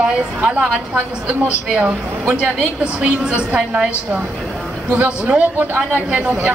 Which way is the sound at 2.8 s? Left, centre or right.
Right.